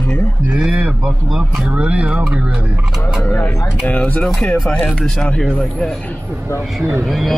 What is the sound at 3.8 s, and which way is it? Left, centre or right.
Speech, left.